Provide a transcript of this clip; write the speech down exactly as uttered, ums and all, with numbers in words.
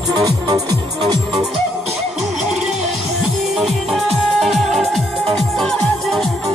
(no speech)